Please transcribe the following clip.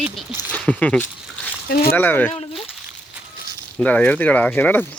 இந்தாடா, இந்தாடா, எடுத்துக்கடா. என்னடா?